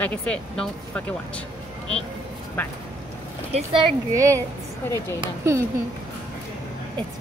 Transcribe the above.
Like I said, don't fucking watch. Bye. Kiss our grits. Put it, Jaden. It's